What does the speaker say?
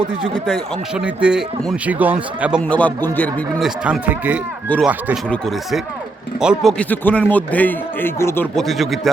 প্রতিযোগিতায় অংশ নিতে মুন্সিগঞ্জ এবং নবাবগঞ্জের বিভিন্ন স্থান থেকে গরু আসতে শুরু করেছে। অল্প কিছুক্ষণের মধ্যেই এই গরুদৌড় প্রতিযোগিতা।